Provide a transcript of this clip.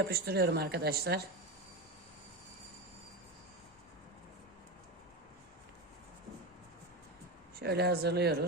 Yapıştırıyorum arkadaşlar. Şöyle hazırlıyoruz.